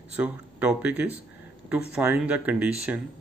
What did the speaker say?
So topic is to find the condition.